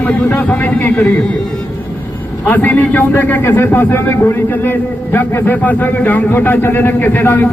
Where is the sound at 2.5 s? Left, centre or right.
Left.